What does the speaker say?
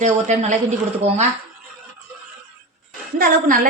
ஒரு டைம் நல்லா கிண்டி கொடுத்துக்கோங்க. இந்த அளவுக்கு நல்லா.